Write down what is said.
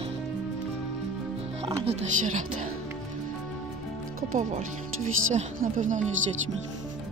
Ale da się radę. Tylko powoli. Oczywiście na pewno nie z dziećmi.